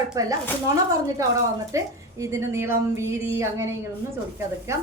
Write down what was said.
കുഴപ്പമില്ല. പക്ഷെ നുണ പറഞ്ഞിട്ട് അവിടെ വന്നിട്ട് ഇതിന് നീളം വീതി അങ്ങനെ ഇങ്ങനൊന്നും ചോദിക്കാതിരിക്കാം.